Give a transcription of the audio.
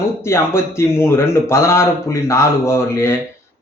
153 run 16.4 ஓவர்லேயே.